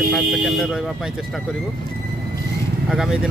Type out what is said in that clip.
First ସେକେଣ୍ଡରେ ରହିବା ପାଇଁ ଚେଷ୍ଟା କରିବୁ ଆଗାମୀ ଦିନ।